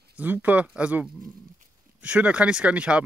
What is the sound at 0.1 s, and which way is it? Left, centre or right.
Speech, right.